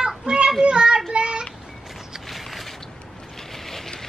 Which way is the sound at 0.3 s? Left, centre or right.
Centre.